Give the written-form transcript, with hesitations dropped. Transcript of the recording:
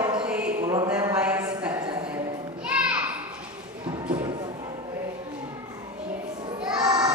Kate were on their way to Bethlehem.